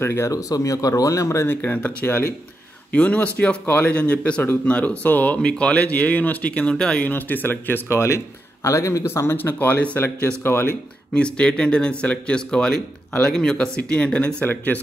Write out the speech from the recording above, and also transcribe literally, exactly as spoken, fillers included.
అడిగారు. సో మీ యొక్క roll number అనేది ఇక్కడ ఎంటర్ చేయాలి. University of college అని చెప్పేసి అడుగుతున్నారు. సో మీ కాలేజ్ ఏ యూనివర్సిటీ కింద ఉంటే ఆ యూనివర్సిటీ సెలెక్ట్ చేసుకోవాలి. అలాగే మీకు సంబంధించిన కాలేజ్ సెలెక్ట్ చేసుకోవాలి. మీ స్టేట్ ఏంటి అనేది సెలెక్ట్ చేసుకోవాలి. అలాగే మీ యొక్క సిటీ ఏంటి అనేది సెలెక్ట్ చేసుకోవాలి.